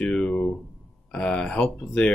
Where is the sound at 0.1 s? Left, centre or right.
Centre.